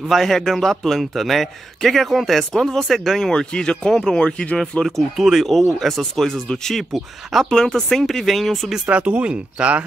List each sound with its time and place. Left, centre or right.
0.1 s a man's voice: centre
4.8 s a man's voice: centre
7.5 s a man's voice: centre
8.8 s speech: right